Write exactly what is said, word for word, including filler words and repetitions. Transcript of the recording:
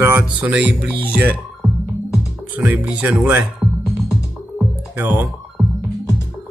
Byla co nejblíže, co nejblíže nule. Jo.